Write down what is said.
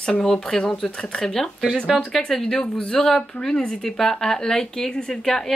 Ça me représente très très bien. J'espère en tout cas que cette vidéo vous aura plu. N'hésitez pas à liker si c'est le cas et